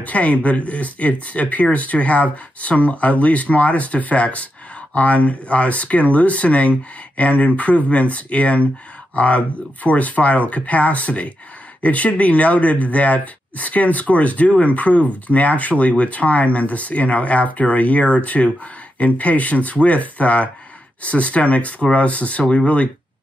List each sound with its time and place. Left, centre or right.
0.0 s speech: left